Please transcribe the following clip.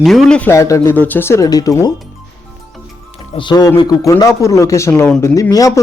Newly flat అండి. ఇది వచ్చేసి ready to move. So మీకు కొండాపూర్ లొకేషన్లో ఉంటుంది. మియాపూర్.